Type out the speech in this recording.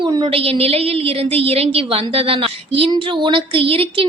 உன்னுடைய நிலையில் இருந்து இறங்கி வந்ததனால் இன்று உனக்கு இருக்கின்ற